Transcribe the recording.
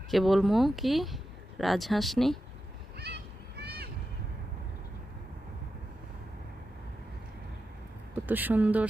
কে বলবো কি রাজহাঁস নি, কত সুন্দর।